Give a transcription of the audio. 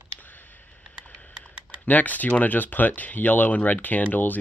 Next, you want to just put yellow and red candles.